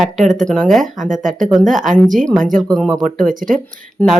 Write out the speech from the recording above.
தட்டு எடுத்துக்கணுங்க. அந்த தட்டுக்கு வந்து 5 மஞ்சள் குங்குமம் பொட்டு வச்சுட்டு.